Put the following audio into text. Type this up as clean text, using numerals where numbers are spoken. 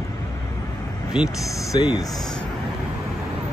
26.